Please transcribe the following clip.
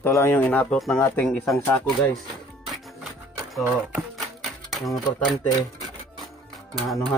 Ito lang yung inabot ng ating isang sako, guys. So, yung importante na anuhan.